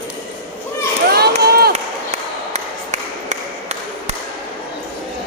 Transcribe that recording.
Bravo!